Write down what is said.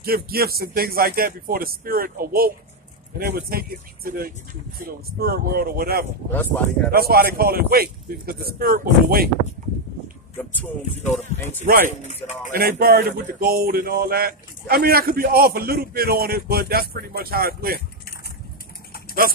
Give gifts and things like that before the spirit awoke, and they would take it to the spirit world or whatever. That's why they had. That's why they call it wake, because the spirit was awake. Them tombs, you know, them ancient tombs and all that. And they buried it with the gold and all that. I mean, I could be off a little bit on it, but that's pretty much how it went. That's